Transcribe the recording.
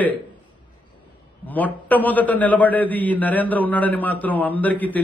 మొట్టమొదట నిలబడేది ఈ నరేంద్ర ఉన్నాడని మాత్రం అందరికీ.